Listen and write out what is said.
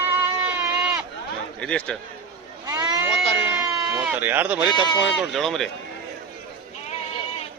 ಇದೆಷ್ಟು? 36. ಯಾರ್ದು ಮರಿ ತಪ್ಸ್ಕೊಂಡ್ ನೋಡಿ, ಜೋಳ ಮರಿ.